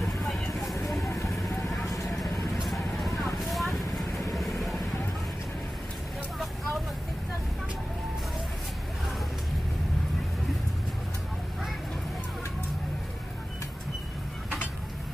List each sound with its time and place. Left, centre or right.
0.7 s vehicle: left
2.3 s vehicle: centre
3.3 s a sound: centre
4.3 s vehicle: centre